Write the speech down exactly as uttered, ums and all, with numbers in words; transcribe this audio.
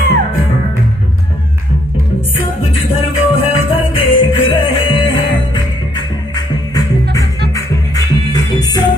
सब जिधर वो है उधर देख रहे हैं। सब।